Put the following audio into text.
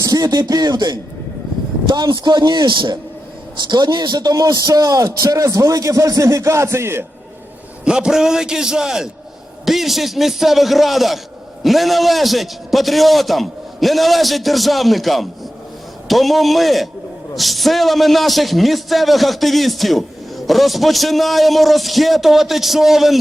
Схід і південь. Там складніше. Складніше, тому що через великі фальсифікації, на превеликий жаль, більшість в місцевих радах не належить патріотам, не належить державникам. Тому ми силами наших місцевих активістів розпочинаємо розхитувати човен.